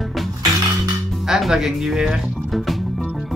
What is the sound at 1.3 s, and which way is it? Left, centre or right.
Speech, centre.